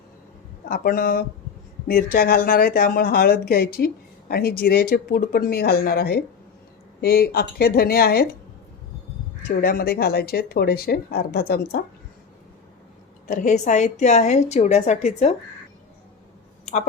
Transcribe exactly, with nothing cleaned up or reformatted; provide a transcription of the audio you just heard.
आपण मिरच्या घालणार आहे, त्यामुळे हळद घ्यायची आणि जिऱ्याचे पूड पण मी घालणार आहे. हे अख्खे धने आहेत, चिवड्यामध्ये घालायचे आहेत थोडेसे, अर्धा चमचा. तर हे साहित्य आहे चिवड्यासाठीचं. आपण.